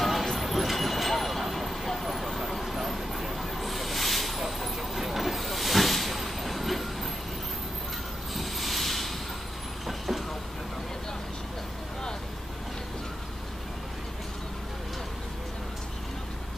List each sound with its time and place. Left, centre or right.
0.0 s vehicle: centre
8.4 s a sound: centre
9.8 s vehicle: centre